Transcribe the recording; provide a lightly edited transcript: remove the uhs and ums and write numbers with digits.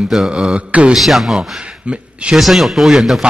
的各项哦，学生有多元的发。